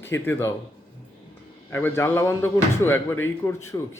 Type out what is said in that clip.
খেতে দাও। একবার জানলা বন্ধ করছো, একবার এই করছো।